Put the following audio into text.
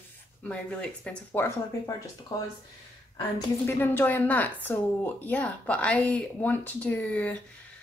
My really expensive watercolour paper just because, and he's been enjoying that, so yeah. But I want to do